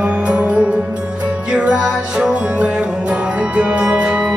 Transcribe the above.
Your eyes show me where I wanna go.